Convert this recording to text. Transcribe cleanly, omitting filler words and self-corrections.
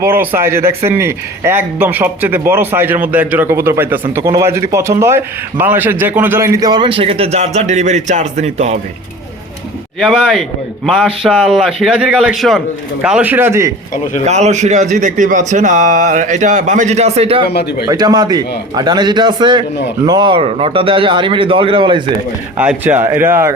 বড় সাইজে দেখছেন নি, একদম সবচেয়ে বড় সাইজের মধ্যে এক জোড়া কবুতর পাইতেছেন। তো কোনো ভাই যদি পছন্দ হয় বাংলাদেশের যে কোনো জেলায় নিতে পারবেন, সেক্ষেত্রে যার যার ডেলিভারি চার্জ দিয়ে নিতে হবে। রিয়া ভাই মাশাআল্লাহ, সিরাজির কালেকশন, কালো সিরাজি, কালো সিরাজি দেখতেই পাচ্ছেন। আর এটা বামে যেটা আছে এটা এটা মাদি ভাই। এটা মাদি। হ্যাঁ। আর ডানে যেটা আছে নর। নরটা দেওয়া যায় হাড়িমেড়ি দল করে বলাইছে। আচ্ছা, এটা।